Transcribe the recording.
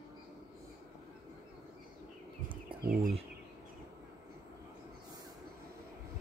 Cool.